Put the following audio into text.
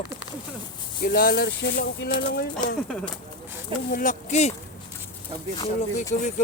Kilala siya lang, kilala ngayon. Ah. Ay, malaki. Malaki, kabi.